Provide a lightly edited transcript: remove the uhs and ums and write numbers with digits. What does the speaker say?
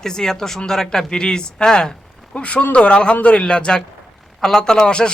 এত সুন্দর একটা ব্রিজ, হ্যাঁ খুব সুন্দর, আলহামদুলিল্লাহ। যাক, আল্লাহ তাআলা অশেষ।